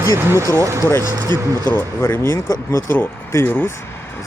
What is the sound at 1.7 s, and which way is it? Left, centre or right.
Speech, left.